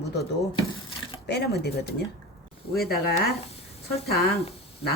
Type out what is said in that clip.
묻어도 빼내면 되거든요. 위에다가 설탕.